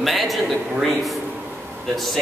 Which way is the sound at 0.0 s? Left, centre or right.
Centre.